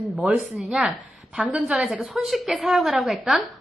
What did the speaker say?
뭘 쓰느냐? 방금 전에 제가 손쉽게 사용하라고 했던